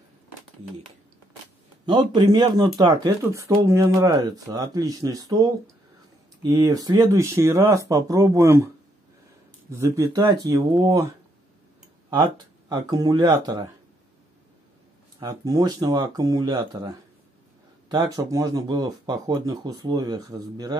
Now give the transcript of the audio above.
Ну вот примерно так. Этот стол мне нравится. Отличный стол. И в следующий раз попробуем запитать его от аккумулятора. От мощного аккумулятора. Так, чтобы можно было в походных условиях разбирать.